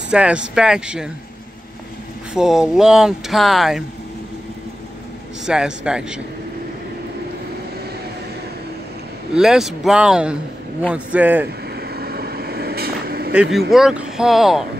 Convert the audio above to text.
Satisfaction for a long time satisfaction. Les Brown once said, if you work hard